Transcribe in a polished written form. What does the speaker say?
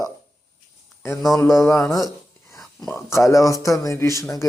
എന്നുള്ളതാണ് കാലാവസ്ഥാ നിരീക്ഷണ.